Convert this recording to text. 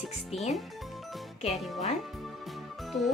16, carry 1, 2,